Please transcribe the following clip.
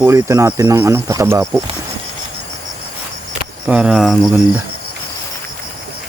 Ulitin natin ng ano, pataba po. Para maganda.